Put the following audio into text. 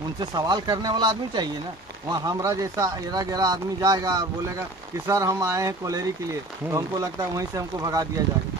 उनसे सवाल करने वाला आदमी चाहिए ना। वहाँ हमारा जैसा एरा गेरा आदमी जाएगा और बोलेगा कि सर हम आए हैं कोलेरी के लिए, तो हमको लगता है वहीं से हमको भगा दिया जाएगा।